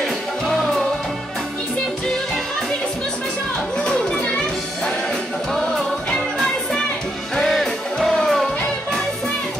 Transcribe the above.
2014年ハッピーに過ごしましょう。 Everybody say! Everybody say!